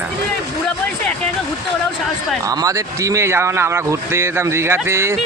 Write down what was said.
বুড়া বয়সে একা একা ঘুরতে ওরাও সাহস পায় না। আমাদের টিমে জানো না, আমরা ঘুরতে যেতাম দীঘাতে।